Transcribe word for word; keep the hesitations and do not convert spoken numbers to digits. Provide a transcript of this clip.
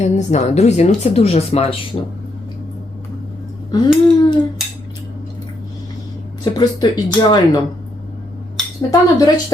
Я не знаю, друзі, ну це дуже смачно. М. Це просто ідеально. Сметана, до речі,